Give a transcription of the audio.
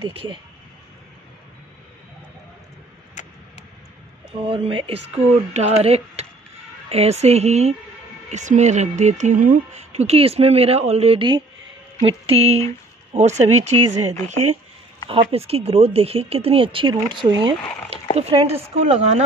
देखिए, और मैं इसको डायरेक्ट ऐसे ही इसमें रख देती हूँ, क्योंकि इसमें मेरा ऑलरेडी मिट्टी और सभी चीज़ है। देखिए आप इसकी ग्रोथ देखिए कितनी अच्छी रूट्स हुई हैं। तो फ्रेंड्स इसको लगाना।